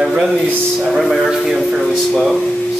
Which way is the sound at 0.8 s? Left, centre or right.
Centre.